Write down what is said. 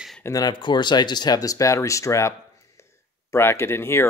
And then of course I just have this battery strap bracket in here.